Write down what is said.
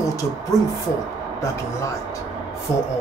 To bring forth that light for all.